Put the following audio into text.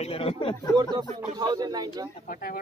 4th of 2019.